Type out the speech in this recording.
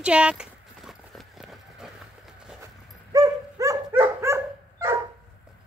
Jack.